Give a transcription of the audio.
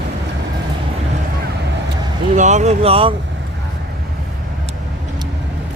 ลูกน้องลูกน้อง